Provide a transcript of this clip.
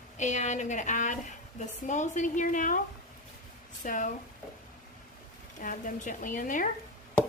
And I'm gonna add the smalls in here now. So add them gently in there.